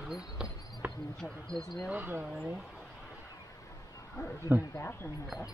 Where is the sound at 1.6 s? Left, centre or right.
Left.